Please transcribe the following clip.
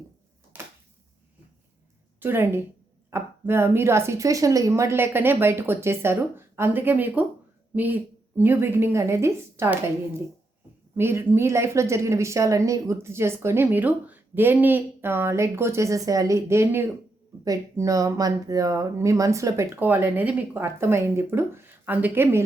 చూడండి, మీరు ఆ సిచ్యువేషన్లో ఇమ్మడలేకనే బయటకు వచ్చేసారు. అందుకే మీకు మీ న్యూ బిగినింగ్ అనేది స్టార్ట్ అయ్యింది. మీరు మీ లైఫ్లో జరిగిన విషయాలన్నీ గుర్తు చేసుకొని మీరు దేన్ని let go చేసేసేయాలి, దేన్ని మీ మనసులో పెట్టుకోవాలి అనేది మీకు అర్థమైంది ఇప్పుడు. అందుకే మీ